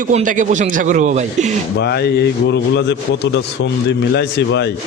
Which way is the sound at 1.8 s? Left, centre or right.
Left.